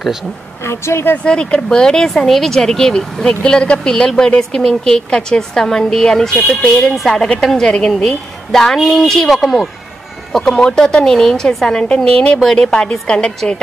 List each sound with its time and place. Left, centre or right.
0.7 s a woman's voice: left
1.1 s speech: left
6.6 s speech: left
7.0 s speech: centre